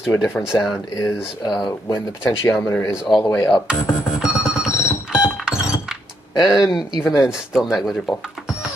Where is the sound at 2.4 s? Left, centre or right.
Left.